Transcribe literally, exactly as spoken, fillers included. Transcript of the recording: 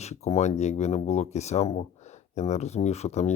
Команді, якби не було Кисямбо, я не розумію, що там.